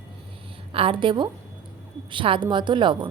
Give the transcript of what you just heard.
আর দেব স্বাদ মতো লবণ।